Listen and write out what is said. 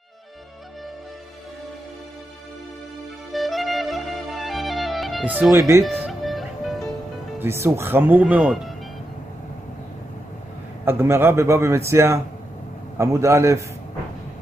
איסור ריבית זה איסור חמור מאוד. הגמרא בבבא מציעא, עמוד א',